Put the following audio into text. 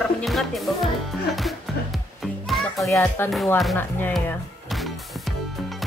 Menyengat ya baunya. Udah kelihatan nih warnanya ya.